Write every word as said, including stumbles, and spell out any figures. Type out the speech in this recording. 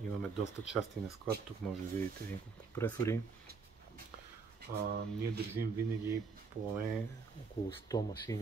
Имаме доста части на склад, тук може да видите един компресори. А, ние държим винаги поне около сто машини.